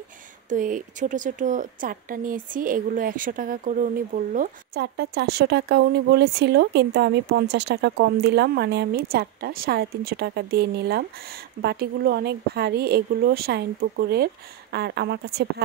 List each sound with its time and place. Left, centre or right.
0.5 s a woman's voice: right